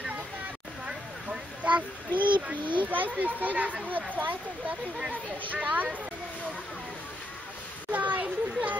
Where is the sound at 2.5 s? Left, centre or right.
Right.